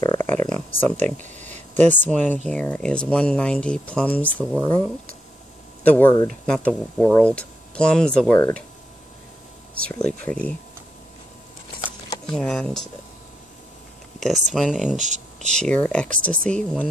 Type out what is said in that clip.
Or I don't know, something. This one here is 190 Plums the World. The Word, not the world. Plums the Word. It's really pretty. And this one in Sheer Ecstasy,